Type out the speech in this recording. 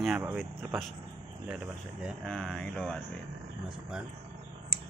Ya, Pak Wid, lepas. Udah lepas ya. Nah, ini loh, Pak Wid. Masukkan.